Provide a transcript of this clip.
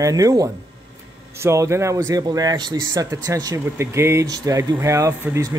Brand new one. So then I was able to actually set the tension with the gauge that I do have for these